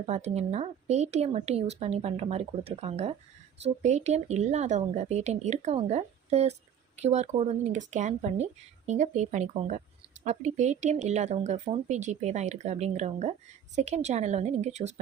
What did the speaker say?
பார்த்தீங்கன்னா பேடிஎம் மட்டும் யூஸ் பண்ணி பண்ணுற மாதிரி கொடுத்துருக்காங்க. ஸோ பேடிஎம் இல்லாதவங்க, பேடிஎம் இருக்கவங்க இந்த QR code வந்து நீங்கள் ஸ்கேன் பண்ணி நீங்கள் பே பண்ணிக்கோங்க. அப்படி பேடிஎம் இல்லாதவங்க, ஃபோன்பே ஜிபே தான் இருக்குது அப்படிங்கிறவங்க செகண்ட் சேனலை வந்து நீங்கள் சூஸ்.